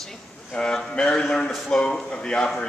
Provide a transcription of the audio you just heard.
Mary learned the flow of the opera.